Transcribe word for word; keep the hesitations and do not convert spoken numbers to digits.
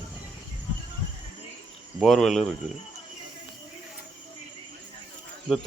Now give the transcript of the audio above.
Borewell இருக்குது. இந்த.